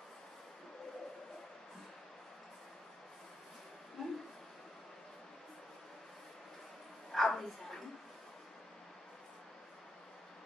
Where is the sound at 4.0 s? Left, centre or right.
Centre.